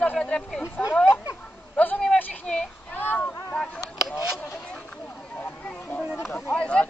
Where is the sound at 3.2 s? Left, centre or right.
Centre.